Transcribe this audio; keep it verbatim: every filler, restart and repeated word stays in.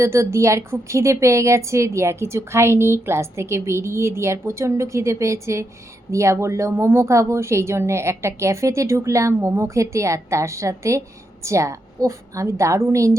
তো দিয়ার খুব খিদে পেয়ে গেছে, দিয়া কিছু খায়নি, ক্লাস থেকে বেরিয়ে দিয়ার প্রচণ্ড খিদে পেয়েছে। দিয়া বলল মোমো খাবো, সেই জন্যে একটা ক্যাফেতে ঢুকলাম মোমো খেতে, আর তার সাথে চা। উফ, আমি দারুণ এনজয়।